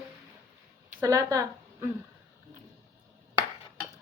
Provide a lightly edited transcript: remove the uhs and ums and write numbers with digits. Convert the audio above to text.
Salata.